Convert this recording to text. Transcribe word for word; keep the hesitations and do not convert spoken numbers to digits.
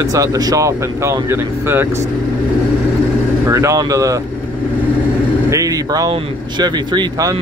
It's at the shop in town getting fixed. We're down to the eighty brown Chevy three ton.